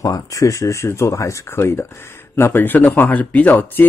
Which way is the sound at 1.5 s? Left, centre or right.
Left.